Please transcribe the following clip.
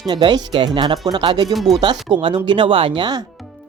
Niya guys, kaya hinanap ko na kaagad yung butas kung anong ginawa niya.